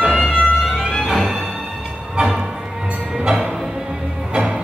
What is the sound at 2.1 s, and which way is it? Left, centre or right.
Music, centre.